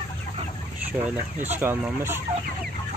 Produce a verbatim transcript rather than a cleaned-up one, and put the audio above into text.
Şöyle hiç kalmamış.